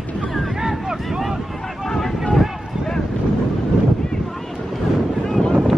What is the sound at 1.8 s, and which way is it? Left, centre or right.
Vehicle, centre.